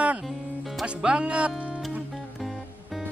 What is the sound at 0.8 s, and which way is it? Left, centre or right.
Music, right.